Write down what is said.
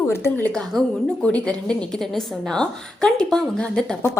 ஒருத்தங்களுக்காக ஒன்று கூடி திரண்டு நிற்குதுன்னு சொன்னால் கண்டிப்பாக அவங்க அந்த தப்பை.